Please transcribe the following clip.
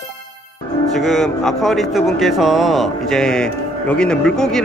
지금 아쿠아리스트 분께서 이제 여기 있는 물고기를